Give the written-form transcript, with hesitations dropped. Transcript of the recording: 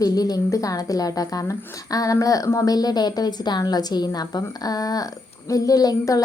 വലിയ ലെങ്ത് കാണത്തില്ല കേട്ടോ. കാരണം നമ്മൾ മൊബൈലിലെ ഡേറ്റ വെച്ചിട്ടാണല്ലോ ചെയ്യുന്നത്. അപ്പം വലിയ ലെങ്തുള്ള.